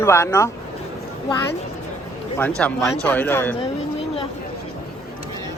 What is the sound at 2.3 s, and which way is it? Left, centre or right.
Speech, centre.